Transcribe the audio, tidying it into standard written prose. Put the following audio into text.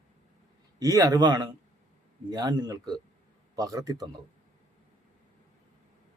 ഈ അറിവാണ് ഞാൻ നിങ്ങൾക്ക് പകർത്തി തന്നത്.